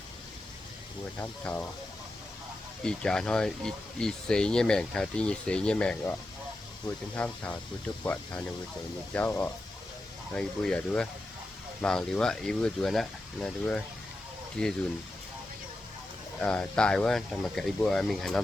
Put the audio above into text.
Mbuo hnamv taux ih jaax hnoi, ih seix nyei maengc taux da'nyeic seix nyei maengc oc. Mbuo duqv hnamv taux, mbuo duqv buatc taux ninh mbuo zoux nyei jauv oc. Nor yie mbuo yaac nduov mangc liuz aqv, yie mbuo nzuonx aqv. Naaiv nduov dieh nzunc daaih wuov, daaih mangc gaax yie mbuo mingh haaix norm.